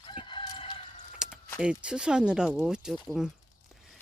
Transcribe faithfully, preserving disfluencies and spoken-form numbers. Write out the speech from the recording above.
예, 추수하느라고 조금.